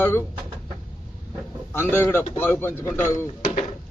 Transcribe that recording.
అందరూ కూడా పాలు పంచుకుంటారు.